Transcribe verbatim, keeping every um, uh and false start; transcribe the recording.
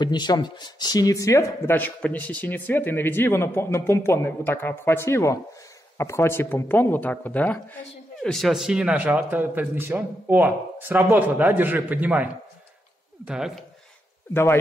Поднесем синий цвет, к датчику поднеси синий цвет и наведи его на, на помпон. Вот так обхвати его, обхвати помпон вот так вот, да. Все, синий нажал, поднесен. О, сработало, да? Держи, поднимай. Так, давай.